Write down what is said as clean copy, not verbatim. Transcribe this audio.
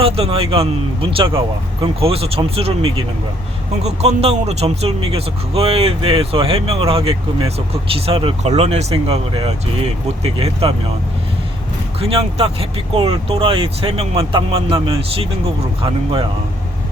하든 하여간 문자가 와. 그럼 거기서 점수를 매기는 거야. 그럼 그 건당으로 점수를 매겨서 그거에 대해서 해명을 하게끔 해서 그 기사를 걸러낼 생각을 해야지. 못되게 했다면. 그냥 딱 해피골 또라이 3명만 딱 만나면 C등급으로 가는 거야.